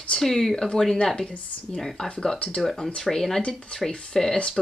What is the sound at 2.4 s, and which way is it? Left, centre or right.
Speech, left.